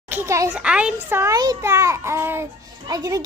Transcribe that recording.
Okay guys, I'm sorry that I didn't.